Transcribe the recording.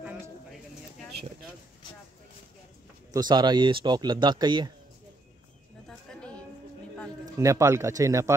अच्छा, तो सारा ये स्टॉक लद्दाख का ही है? लद्दाख का नहीं है, नेपाल का। नेपाल का। अच्छा, ये नेपाल।